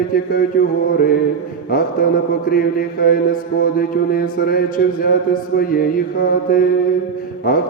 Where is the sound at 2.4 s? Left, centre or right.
Left.